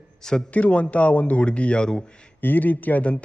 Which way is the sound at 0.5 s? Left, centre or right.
Left.